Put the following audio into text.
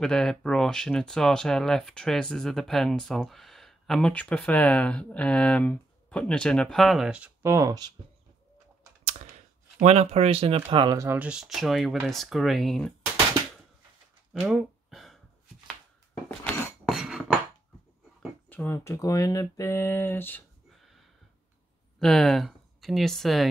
with a brush and it sort of left traces of the pencil. I much prefer putting it in a palette, but when I put it in a palette, I'll just show you with this green. Oh, do I have to go in a bit? There, can you see?